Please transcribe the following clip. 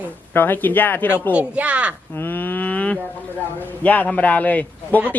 เราให้กินหญ้าที่เราปลูก กินหญ้า หญ้าธรรมดาเลยปกติ